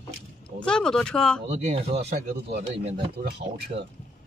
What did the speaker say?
这么多车！我都跟你说，帅哥都坐在这里面的，都是豪车。